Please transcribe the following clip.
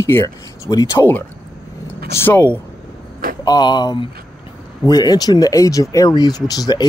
Here. That's what he told her. So, we're entering the age of Aries, which is the